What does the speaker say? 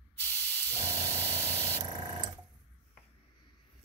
(no speech)